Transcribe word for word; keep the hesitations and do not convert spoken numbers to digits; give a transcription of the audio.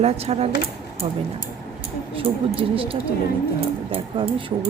ছাড়ালে হবে না, সবুজ জিনিসটা তুলে নিতে হবে। দেখো আমি সবুজ।